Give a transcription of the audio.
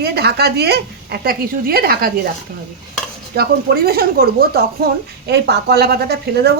ঢাকা দিয়ে একটা কিছু দিয়ে ঢাকা দিয়ে রাখতে হবে। যখন পরিবেশন করব তখন এই কলা পাতাটা ফেলে দেবো।